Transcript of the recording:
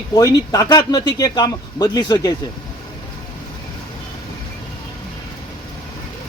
કોઈની તાકાત નથી કે કામ બદલી શકે છે.